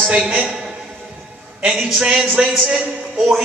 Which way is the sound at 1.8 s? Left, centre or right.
Centre.